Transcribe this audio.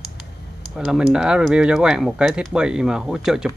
Vậy là mình đã review cho các bạn một cái thiết bị mà hỗ trợ chụp.